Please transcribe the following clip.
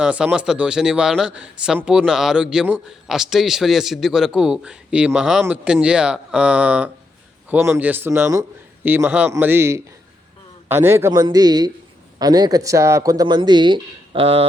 సమస్త దోష నివారణ, సంపూర్ణ ఆరోగ్యము, అష్టైశ్వర్య సిద్ధి కొరకు ఈ మహామృత్యుంజయ హోమం చేస్తున్నాము. ఈ మరి అనేక మంది కొంతమంది.